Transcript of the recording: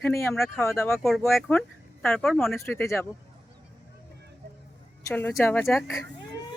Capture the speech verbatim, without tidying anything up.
এখানেই আমরা খাওয়া দাওয়া করব এখন, তারপর মনেস্ট্রিতে যাব। চলো যাওয়া যাক।